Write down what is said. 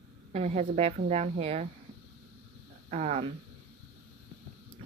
And it has a bathroom down here.